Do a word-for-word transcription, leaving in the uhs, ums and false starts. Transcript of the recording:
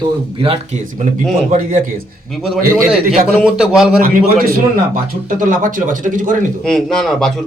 তো বিরাট কেস, মানে বিপদ বাড়ি দেওয়া কেস। বিপদ বাড়ি মানে যে কোনো মুহূর্তে গোয়াল ঘরে বিপদ আমি বলছি বাড়িয়ে শুনুন না, বাছুরটা তো লাফাচ্ছিল, বাছুরটা কিছু করেনি তো? হুম, না না, বাছুর।